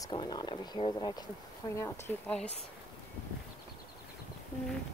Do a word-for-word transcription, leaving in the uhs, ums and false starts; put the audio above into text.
What's going on over here that I can point out to you guys? Mm.